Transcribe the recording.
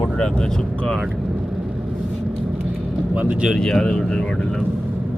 போட்டுட்டாங்க. சுக்காடு வந்துச்சு ஒரு ஜாத ரோடெல்லாம்.